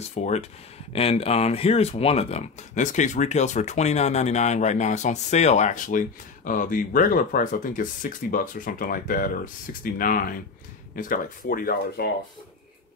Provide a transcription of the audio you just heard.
For it. And here's one of them. This case retails for $29.99 right now. It's on sale, actually. The regular price, I think, is 60 bucks or something like that, or 69. And it's got like $40 off.